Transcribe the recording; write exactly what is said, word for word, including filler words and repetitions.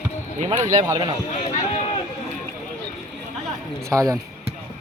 এই মানে জেলায় পারবে না। শাহজাহান।